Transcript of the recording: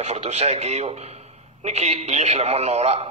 Firdowsaha geeyo. Ninkii liixle ma noola.